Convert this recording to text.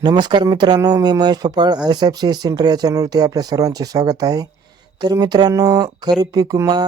नमस्कार मित्रांनो, मी Mahesh पपाळ, ISFCS centre या चॅनलवरती आपल्या सर्वांचे स्वागत आहे. तर मित्रांनो, खरीप पीक विमा.